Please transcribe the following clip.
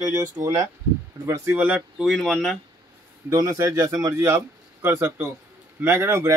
जो स्टोल है रिवर्सिबल है, 2 in 1 है, दोनों साइड जैसे मर्जी आप कर सकते हो। मैं कह रहा हूँ।